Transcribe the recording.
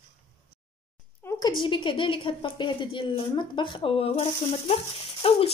وكتجيبي كذلك هاد papier هذا ديال المطبخ او ورق المطبخ. أول.